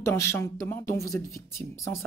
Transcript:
Enchantement dont vous êtes victime, sans